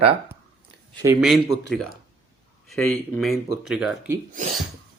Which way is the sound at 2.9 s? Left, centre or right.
Centre.